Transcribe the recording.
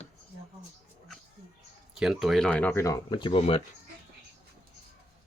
เขียนตัวหน่อยเนาะพี่น้องมันจิบ่หมด